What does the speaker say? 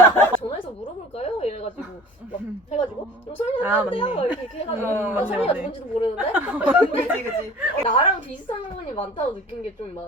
전화해서 물어볼까요? 이래가지고 막 해가지고 그럼 서연이 한다는데요? 아, 맞네. 이렇게 해가지고 나 서연이가 맞네, 맞네. 누군지도 모르는데 그지 그지. 나랑 비슷한 부분이 많다고 느낀 게 좀.